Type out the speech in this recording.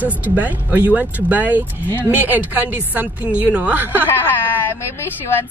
Us to buy, or you want to buy me and Candy something, you know? Maybe she wants.